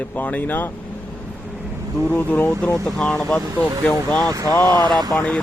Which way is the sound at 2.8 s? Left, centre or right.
Centre.